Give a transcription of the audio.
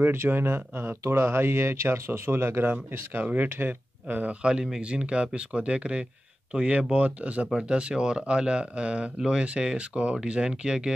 Wait जो है ना थोड़ा हाई है, 416 ग्राम इसका वेट है। खाली मैगज़ीन का आप इसको देख रहे तो ये बहुत ज़बरदस्त है और आला लोहे से इसको डिज़ाइन किया गया।